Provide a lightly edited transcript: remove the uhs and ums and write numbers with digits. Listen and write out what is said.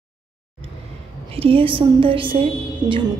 फिर ये सुंदर से झुमके।